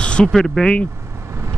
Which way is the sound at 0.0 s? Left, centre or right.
Centre.